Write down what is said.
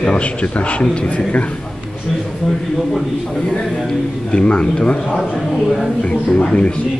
Dalla Società Scientifica di Mantova. Ecco, viene.